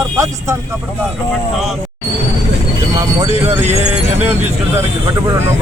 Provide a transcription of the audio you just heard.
పాకిస్తాన్ ఖబర్దార్. మా మోడీ గారు ఏ నిర్ణయం తీసుకుంటే దానికి కట్టుబడి ఉన్నాం.